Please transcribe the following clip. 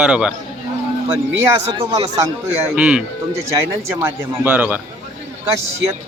पण मी असं तुम्हाला सांगतो या तुमच्या चॅनलच्या माध्यमातून का शेत.